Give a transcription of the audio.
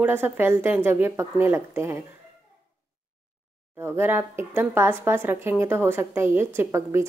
थोड़ा सा फैलते हैं जब ये पकने लगते हैं। तो अगर आप एकदम पास पास रखेंगे तो हो सकता है ये चिपक भी।